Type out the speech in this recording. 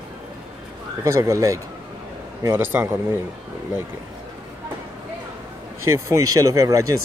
Because of your leg. You understand nǹkan mi leg. Ṣé fún iṣẹ́ ló fẹ́ ra jeans?